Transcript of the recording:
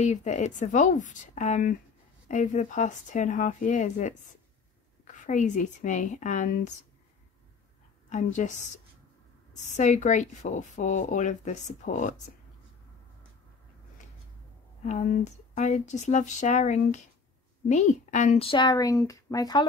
Believe that it's evolved over the past 2.5 years. It's crazy to me, and I'm just so grateful for all of the support. And I just love sharing me and sharing my colour.